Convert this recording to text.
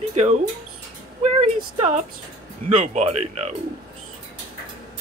He goes, where he stops, nobody knows.